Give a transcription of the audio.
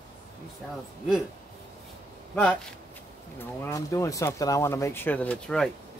She sounds good. But, you know, when I'm doing something, I want to make sure that it's right.